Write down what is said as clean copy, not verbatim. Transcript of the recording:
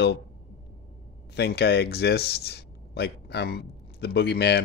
Think I exist, like I'm the boogeyman.